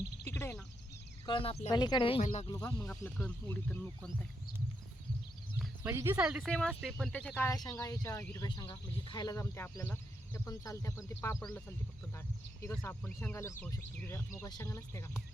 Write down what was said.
तिकडे आहे ना कळण आपल्या पलीकडे होय. रोपायला लागलो का मग आपलं कण उडीत आणि मूग कोणता आहे. म्हणजे दिसायला ते सेम असते, पण त्याच्या काळ्या शेंगा, याच्या हिरव्या शेंगा, म्हणजे खायला जमते आपल्याला, त्या पण चालत्या, पण ते पापडला चालते फक्त डाळ. ती कसं आपण शेंगाला खाऊ शकतो, हिरव्या मुगा शेंगा नसते का.